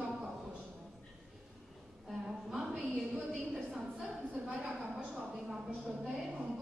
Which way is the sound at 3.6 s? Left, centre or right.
Centre.